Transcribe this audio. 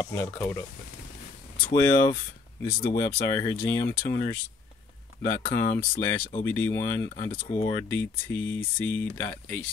Another code up. 12. This is the website right here, gmtuners.com/obd1_dtc.html.